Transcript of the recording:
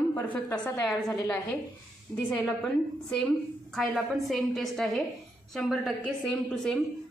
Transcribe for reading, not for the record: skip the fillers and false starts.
Perfect असा तयार झालेला आहे. दिसायला पण सेम, खायला पण सेम टेस्ट आहे, 100% same to same.